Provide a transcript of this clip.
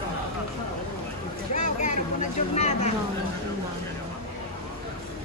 Ciao caro, buona giornata.